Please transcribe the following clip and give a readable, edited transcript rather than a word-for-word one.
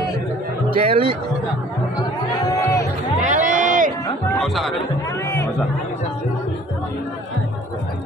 Celi. Celi. Nggak usah kan? Nggak usah.